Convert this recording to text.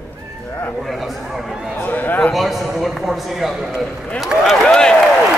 Yeah. And we're going to have some fun here, man. So, go Bucs, and we're looking forward to seeing you out there today. Yeah, really?